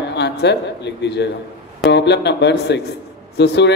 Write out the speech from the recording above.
Answer लिख दीजिएगा। Problem number 6। So student.